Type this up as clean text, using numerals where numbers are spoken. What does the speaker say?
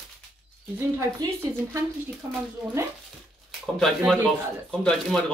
Die sind halt süß, die sind handlich, die kann man so, ne? Kommt halt immer drauf.